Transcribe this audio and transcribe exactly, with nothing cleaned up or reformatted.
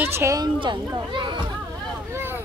Chen chẳng có.